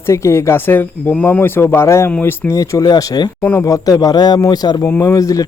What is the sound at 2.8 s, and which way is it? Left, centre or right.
Speech, left.